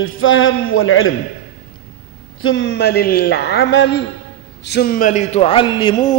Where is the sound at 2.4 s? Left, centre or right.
Left.